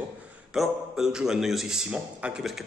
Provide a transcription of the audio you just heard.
Però ve lo giuro è noiosissimo, anche perché